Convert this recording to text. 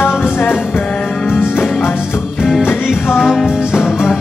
Elvis and Friends, I still can recall. Some are.